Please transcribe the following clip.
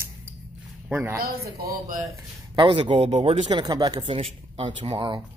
We're not. That was a goal, but... That was a goal, but we're just going to come back and finish tomorrow.